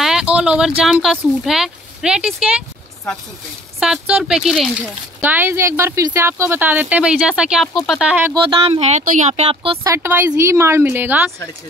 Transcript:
है, all over जाम का suit है। रेट इसके 700 रुपए। 700 रुपए की रेंज है। गाइस एक बार फिर से आपको बता देते हैं भाई, जैसा कि आपको पता है गोदाम है तो यहाँ पे आपको सेट वाइज ही माल मिलेगा।